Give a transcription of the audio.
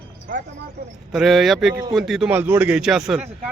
तर यापैकी कोणती तुम्हाला जोड घ्यायची असेल.